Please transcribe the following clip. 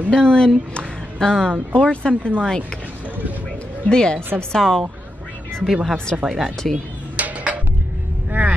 Done. Or something like this. I've saw some people have stuff like that too. All right.